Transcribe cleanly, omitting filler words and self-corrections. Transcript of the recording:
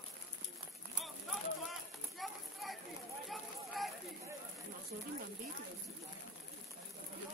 Siamo stretti! Siamo stretti! Ma sono rimbambiti questi qua.